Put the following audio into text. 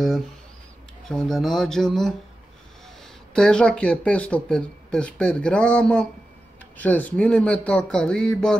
Samo da nađemo. Težak je 555 grama, 6 mm kalibar.